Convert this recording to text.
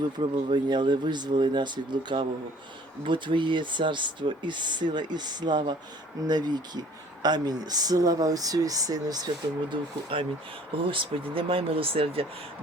Випробування, але визволи нас від лукавого, бо Твоє є царство і сила, і слава навіки. Амінь. Слава Отцю і Сину, і Святому Духу. Амінь. Господі, не май милосердя.